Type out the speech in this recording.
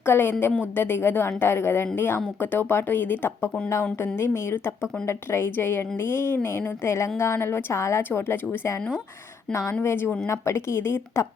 లేనిదే ముద్ద దిగదు అంటారు కదండి, ఆ ముక్కతో పాటు ఇది తప్పకుండా ఉంటుంది. మీరు తప్పకుండా ట్రై చేయండి. నేను తెలంగాణలో చాలా చోట్ల చూశాను, నాన్ వెజ్ ఉన్నప్పటికీ ఇది.